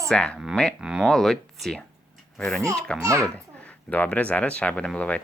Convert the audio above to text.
Все, ми молодці. Веронічка молодець. Добре, зараз ще будемо ловити.